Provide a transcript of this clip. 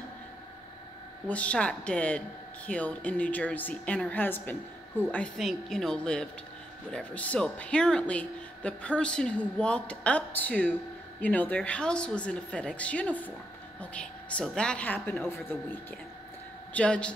was shot dead, killed in New Jersey, and her husband, who I think, you know, lived, whatever. So apparently the person who walked up to, you know, their house was in a FedEx uniform. Okay, so that happened over the weekend. Judge